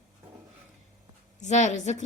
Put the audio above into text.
Зараз.